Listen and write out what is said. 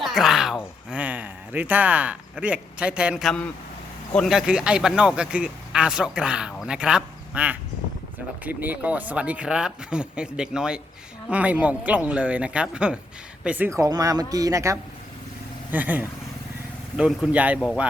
กราว หรือถ้าเรียกใช้แทนคำคนก็คือไอ้บ้านนอกก็คืออาเสาะกราวนะครับ มา สำหรับคลิปนี้ก็สวัสดีครับ เด็กน้อยไม่มองกล้องเลยนะครับ ไปซื้อของมาเมื่อกี้นะครับ โดนคุณยายบอกว่า